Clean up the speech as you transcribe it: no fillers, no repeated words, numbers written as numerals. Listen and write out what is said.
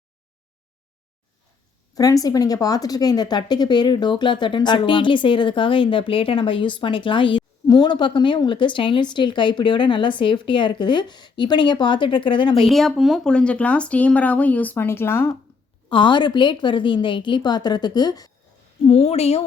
Friends, இப்போ நீங்கள் பார்த்துட்டு இருக்க இந்த தட்டுக்கு பேர் டோக்லா தட்டுன்னு சொல்லுவாங்க. இட்லி செய்கிறதுக்காக இந்த பிளேட்டை நம்ம யூஸ் பண்ணிக்கலாம். மூணு பக்கமே உங்களுக்கு ஸ்டெயின்லெஸ் ஸ்டீல் கைப்பிடியோட நல்லா சேஃப்டியாக இருக்குது. இப்போ நீங்கள் பார்த்துட்டு இருக்கிறது நம்ம இடியாப்பமும் புழிஞ்சுக்கலாம், ஸ்டீமராகவும் யூஸ் பண்ணிக்கலாம். 6 பிளேட் வருது இந்த இட்லி பாத்திரத்துக்கு. மூடியும்.